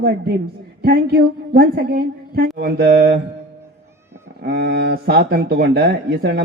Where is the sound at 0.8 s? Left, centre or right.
Right.